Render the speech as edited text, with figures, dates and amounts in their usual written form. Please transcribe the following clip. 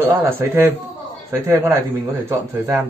Nữa là sấy thêm. Sấy thêm cái này thì mình có thể chọn thời gian.